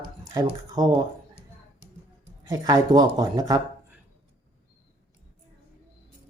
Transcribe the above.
ให้มันเข้า ให้คลายตัวออกก่อนนะครับ